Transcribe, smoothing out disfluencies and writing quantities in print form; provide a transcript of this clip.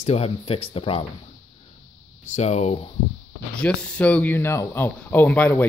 Still haven't fixed the problem. So just so you know. Oh, and by the way,